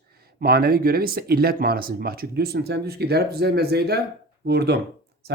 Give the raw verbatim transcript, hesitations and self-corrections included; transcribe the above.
Manevi görevi ise illet manasını. Bak çünkü diyorsun sen diyorsun ki darabtu Zeyd'e Zeyd'e vurdum. Sen